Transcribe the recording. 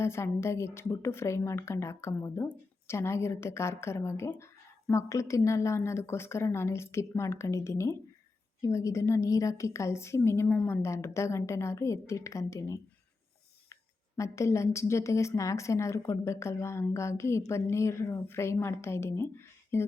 ಸಣ್ಣದಾಗಿ ಹೆಚ್ಚಿಬಿಟ್ಟು ಫ್ರೈ ಮಾಡ್ಕೊಂಡು ಹಾಕ್ಕೊಬೋದು, ಚೆನ್ನಾಗಿರುತ್ತೆ ಖಾರ ಖಾರವಾಗಿ. ಮಕ್ಕಳು ತಿನ್ನಲ್ಲ ಅನ್ನೋದಕ್ಕೋಸ್ಕರ ನಾನಿಲ್ಲಿ ಸ್ಕಿಪ್ ಮಾಡ್ಕೊಂಡಿದ್ದೀನಿ. ಇವಾಗ ಇದನ್ನು ನೀರು ಹಾಕಿ ಕಲಸಿ ಮಿನಿಮಮ್ ಒಂದು ಅರ್ಧ ಗಂಟೆನಾದರೂ ಎತ್ತಿಟ್ಕೊತೀನಿ. ಮತ್ತು ಲಂಚ್ ಜೊತೆಗೆ ಸ್ನ್ಯಾಕ್ಸ್ ಏನಾದರೂ ಕೊಡಬೇಕಲ್ವ, ಹಂಗಾಗಿ ಪನ್ನೀರ್ ಫ್ರೈ ಮಾಡ್ತಾಯಿದ್ದೀನಿ. ಇದು.